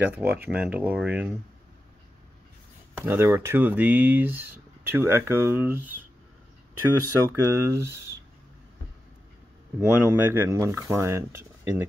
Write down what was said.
Deathwatch Mandalorian. Now there were two of these, two Echoes, two Ahsokas, one Omega, and one client in the